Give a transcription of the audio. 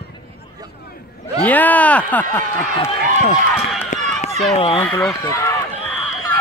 Ja! Zo, ongelooflijk.